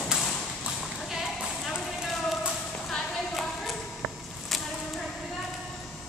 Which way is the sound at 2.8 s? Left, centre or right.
Centre.